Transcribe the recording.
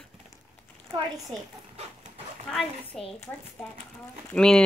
Party safe. Party safe. What's that called? Meaning.